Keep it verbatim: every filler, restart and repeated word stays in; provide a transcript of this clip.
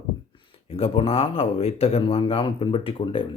எங்கே போனாலும் அவர் வைத்த கண் வாங்காமல் பின்பற்றி கொண்டே.